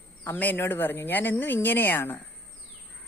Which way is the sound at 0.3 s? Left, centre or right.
Left.